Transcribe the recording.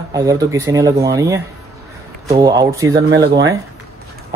अगर तो किसी ने लगवानी है तो आउट सीज़न में लगवाएं।